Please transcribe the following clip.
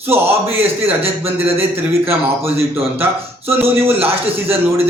So obviously Rajat ಬಂದಿರೋದೇ Trivikram opposite ಅಂತ. So ನೀವು last season ನೋಡಿದ್ರೆ.